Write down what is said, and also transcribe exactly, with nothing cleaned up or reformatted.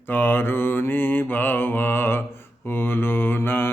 তরণী বাওয়া হলো না।